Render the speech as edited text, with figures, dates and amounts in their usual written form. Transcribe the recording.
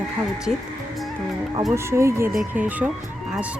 দেখা উচিত। তো অবশ্যই গিয়ে দেখে এসো। আজ।